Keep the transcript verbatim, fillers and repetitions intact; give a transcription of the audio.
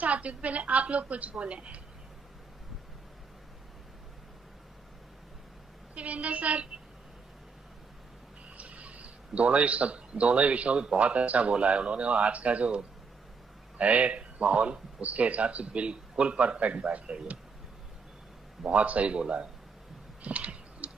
चाहती हूँ कि पहले आप लोग कुछ बोलें। शिवेंद्र सर। दोनों ही सब दोनों ही विषयों में बहुत अच्छा बोला है उन्होंने, और आज का जो है माहौल उसके हिसाब से बिल्कुल परफेक्ट बैठ रही है। बहुत सही बोला है।